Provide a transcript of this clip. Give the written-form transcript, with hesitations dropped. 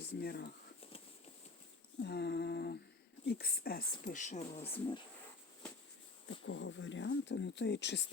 Розмірах. XS пише розмір такого варіанту. Ну, то є чисто.